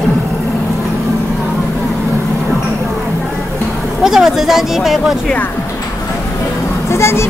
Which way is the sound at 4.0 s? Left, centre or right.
Centre.